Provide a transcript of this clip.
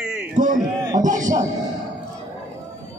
School. Attention.